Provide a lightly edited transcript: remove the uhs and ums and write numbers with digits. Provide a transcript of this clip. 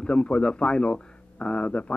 Them for the final.